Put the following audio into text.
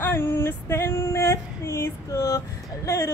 Understand that things go a little.